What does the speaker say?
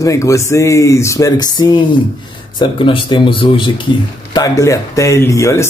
Tudo bem com vocês? Espero que sim. Sabe o que nós temos hoje aqui? Tagliatelle. Olha